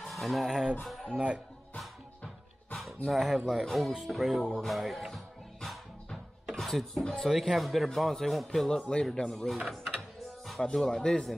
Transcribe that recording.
And not have like overspray or like so they can have a better bond so they won't peel up later down the road. If I do it like this, then